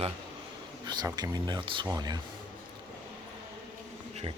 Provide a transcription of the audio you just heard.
W całkiem innej odsłonie. Czyli